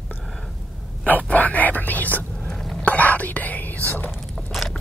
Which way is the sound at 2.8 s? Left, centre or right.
Left.